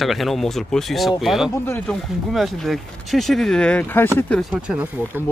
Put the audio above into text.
해놓은 모습을 볼 수 있었고요. 많은 분들이 좀 궁금해하시는데 7 시리즈에 칼시트를 설치해놨으면 어떤